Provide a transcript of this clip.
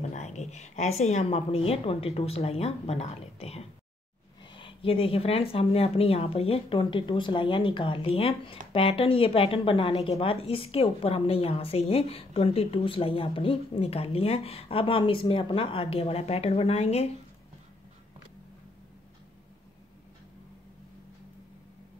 बनाएंगे। ऐसे ही हम अपनी ये 22 सिलाइयाँ बना लेते हैं। ये देखिए फ्रेंड्स, हमने अपनी यहाँ पर ये 22 सिलाइयाँ निकाल ली हैं। ये पैटर्न बनाने के बाद इसके ऊपर हमने यहाँ से ये 22 सिलाइयाँ अपनी निकाल ली हैं। अब हम इसमें अपना आगे वाला पैटर्न बनाएंगे।